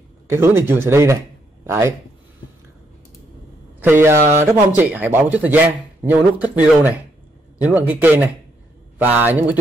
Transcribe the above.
cái hướng thị trường sẽ đi này. Đấy. Thì rất mong chị hãy bỏ một chút thời gian nhấn nút thích video này, nhấn nút đăng ký kênh này và nhấn cái.